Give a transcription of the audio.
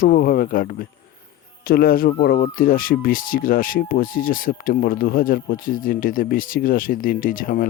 শুভভাবে কাটবে। চলে আসবো পরবর্তী রাশি বৃশ্চিক রাশি। 25শে সেপ্টেম্বর 2025 দিনটিতে বৃশ্চিক রাশির দিনটি ঝামেলা।